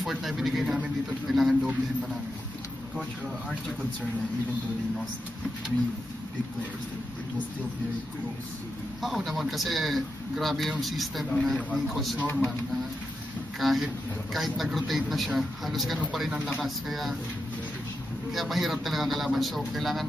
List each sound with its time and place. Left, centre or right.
0.0 s a man's voice: centre
9.0 s a man's voice: centre
12.2 s speech: left
13.6 s a man's voice: centre
18.3 s a man's voice: centre